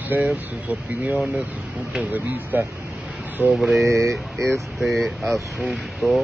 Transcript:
Sus opiniones, sus puntos de vista sobre este asunto.